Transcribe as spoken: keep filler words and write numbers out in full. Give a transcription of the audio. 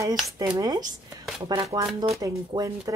Este mes o para cuando te encuentres.